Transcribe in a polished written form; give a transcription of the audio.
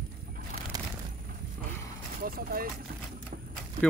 Posso soltar esses?